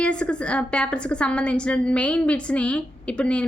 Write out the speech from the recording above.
పేపర్స్కి సంబంధించిన మెయిన్ బిట్స్ని ఇప్పుడు నేను.